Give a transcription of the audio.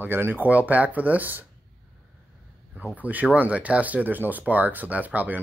I'll get a new coil pack for this, and hopefully she runs. I tested, there's no spark, so that's probably gonna